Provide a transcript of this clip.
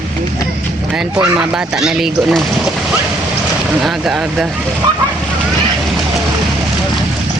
Ayan po yung mga bata, naligo na. Ang aga-aga.